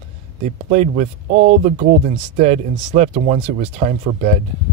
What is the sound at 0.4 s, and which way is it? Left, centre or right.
Speech, right.